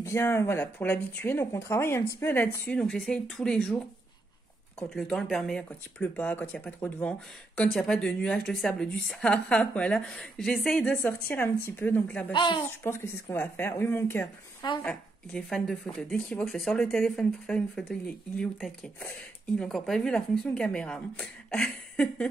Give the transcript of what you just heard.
Bien, voilà, pour l'habituer. Donc on travaille un petit peu là-dessus. Donc j'essaye tous les jours, quand le temps le permet, quand il pleut pas, quand il n'y a pas trop de vent, quand il n'y a pas de nuages de sable du Sahara, voilà. J'essaye de sortir un petit peu. Donc là, je pense que c'est ce qu'on va faire. Oui, mon cœur. Ah, il est fan de photos. Dès qu'il voit que je sors le téléphone pour faire une photo, il est au taquet. Il n'a encore pas vu la fonction caméra.